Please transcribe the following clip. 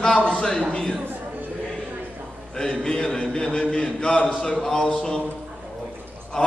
Bible say amen. Amen, amen, amen. God is so awesome.